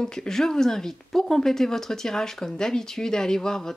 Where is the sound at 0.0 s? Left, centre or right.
Centre.